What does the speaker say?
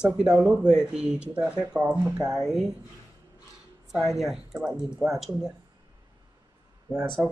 Sau khi download về thì chúng ta sẽ có một cái file này, các bạn nhìn qua chút nhé. Và sau.